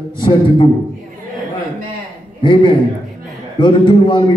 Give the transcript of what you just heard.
said to do it. Amen. Amen. Go to Deuteronomy.